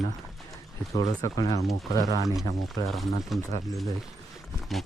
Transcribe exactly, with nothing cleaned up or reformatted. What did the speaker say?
ना, हे थोडंसं पण मोकळं रान आहे. ह्या मोकळ्या रानातून चाललेलं आहे.